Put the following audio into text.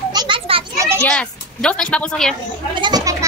Like SpongeBob. Yes. Draw SpongeBob also here.